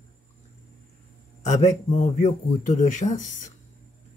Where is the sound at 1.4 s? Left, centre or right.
Left.